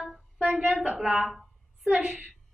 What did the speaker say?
纷争走了。40。